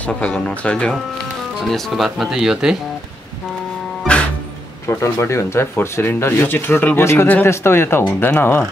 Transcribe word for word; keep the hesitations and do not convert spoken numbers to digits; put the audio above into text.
सफा गर्नुपर्छ अहिले हो। अनि यसको बादमा चाहिँ यो चाहिँ थ्रोटल बडी हुन्छ है, फोर सिलिन्डर। यो चाहिँ थ्रोटल बडी हुन्छ। त्यस्तो उयो त हुँदैन हो।